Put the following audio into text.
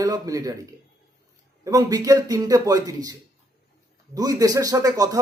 Of মিলিটারিকে। এবং বিকেল 3:35-এ দুই দেশের সাথে কথা।